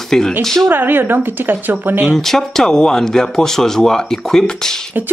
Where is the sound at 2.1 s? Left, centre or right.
Centre.